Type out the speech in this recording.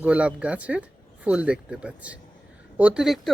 গোলাপ গাছের ফুল দেখতে পাচ্ছি। অতিরিক্ত।